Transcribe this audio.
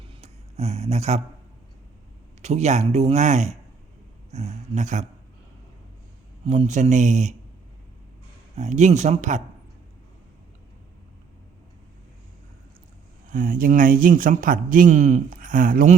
นะครับ ทุกอย่างดูง่าย นะครับ มนต์เสน่ห์ ยิ่งสัมผัส ยังไงยิ่งสัมผัสยิ่ง หลง